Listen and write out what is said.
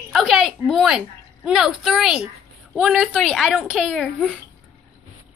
Okay, 1. No, 3. 1 or 3. I don't care.